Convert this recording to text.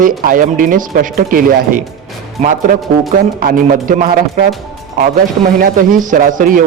IMDने स्पष्ट केले आहे. मात्र कोकण आणि मध्य महाराष्ट्रात ऑगस्ट महिन्यातही सरासरी.